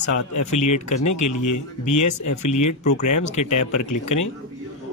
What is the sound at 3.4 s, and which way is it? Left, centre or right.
Speech, left.